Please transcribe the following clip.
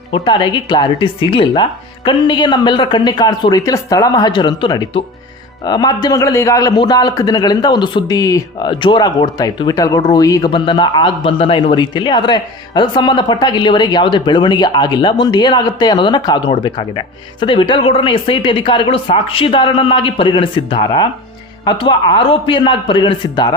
ಒಟ್ಟಾರೆಯಾಗಿ ಕ್ಲಾರಿಟಿ ಸಿಗಲಿಲ್ಲ. ಕಣ್ಣಿಗೆ, ನಮ್ಮೆಲ್ಲರ ಕಣ್ಣಿಗೆ ಕಾಣಿಸೋ ರೀತಿಯಲ್ಲಿ ಸ್ಥಳ ಮಹಜರಂತೂ ನಡೀತು. ಮಾಧ್ಯಮಗಳಲ್ಲಿ ಈಗಾಗಲೇ 3-4 ದಿನಗಳಿಂದ ಒಂದು ಸುದ್ದಿ ಜೋರಾಗಿ ಓಡ್ತಾ ಇತ್ತು, ವಿಠಲ್ ಗೌಡರು ಈಗ ಬಂಧನ, ಆಗ ಬಂಧನ ಎನ್ನುವ ರೀತಿಯಲ್ಲಿ. ಆದರೆ ಅದಕ್ಕೆ ಸಂಬಂಧಪಟ್ಟಾಗ ಇಲ್ಲಿವರೆಗೆ ಯಾವುದೇ ಬೆಳವಣಿಗೆ ಆಗಿಲ್ಲ. ಮುಂದೆ ಏನಾಗುತ್ತೆ ಅನ್ನೋದನ್ನು ಕಾದು ನೋಡಬೇಕಾಗಿದೆ. ಸದ್ಯ ವಿಠಲ್ ಗೌಡರನ್ನ SIT ಅಧಿಕಾರಿಗಳು ಸಾಕ್ಷಿದಾರನನ್ನಾಗಿ ಪರಿಗಣಿಸಿದ್ದಾರಾ ಅಥವಾ ಆರೋಪಿಯನ್ನಾಗಿ ಪರಿಗಣಿಸಿದ್ದಾರಾ?